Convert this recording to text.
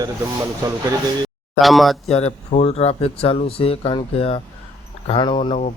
અત્યારે જમવાનું ચાલુ કરી દેવી. આમાં અત્યારે ફૂલ ટ્રાફિક ચાલુ છે, કારણ કે આ ઘાણો નવો.